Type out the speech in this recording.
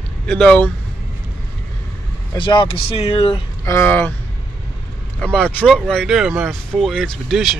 You know, as y'all can see here, my truck right there, my Ford Expedition.